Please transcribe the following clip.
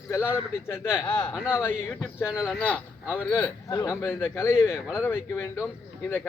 வெள்ளாளப்பட்டி சேர்ந்த அண்ணாவாகி YouTube channel அண்ணா அவர்கள் நம்ம இந்த கலையை வளர வைக்க வேண்டும். இந்த